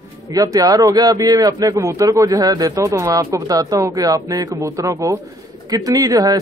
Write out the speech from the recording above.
ये अब तैयार हो गया। अब ये मैं अपने कबूतर को जो है देता हूँ, तो मैं आपको बताता हूँ कि आपने कबूतरों को कितनी जो है।